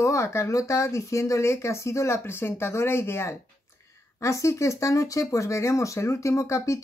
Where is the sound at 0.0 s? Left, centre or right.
Left.